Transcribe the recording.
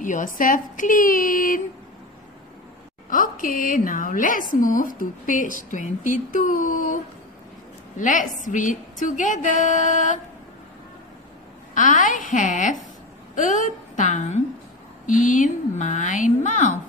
Yourself clean. Okay, now let's move to page 22. Let's read together. I have a tongue in my mouth.